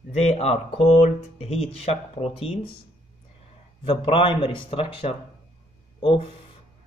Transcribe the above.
They are called heat shock proteins. The primary structure of